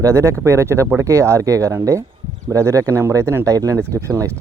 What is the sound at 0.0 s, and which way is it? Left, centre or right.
Speech, right.